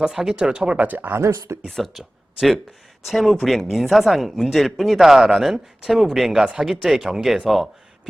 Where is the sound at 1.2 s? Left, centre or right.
Right.